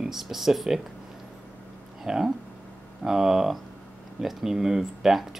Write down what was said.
Specific here. Let me move back.